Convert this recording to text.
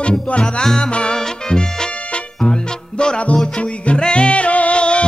Junto a la dama, al dorado Chuy Guerrero.